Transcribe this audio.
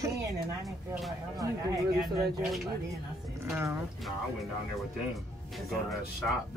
And I didn't feel like I'm like I had got done dressed by then. I said no. No, I went down there with them to go to that shop.